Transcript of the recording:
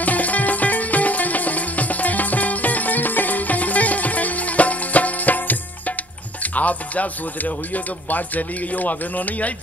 आप जा सोच रहे हुइयो कि बात चली गई हो, अबे नो नहीं आई।